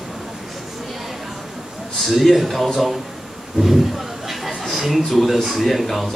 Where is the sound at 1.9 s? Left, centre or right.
Centre.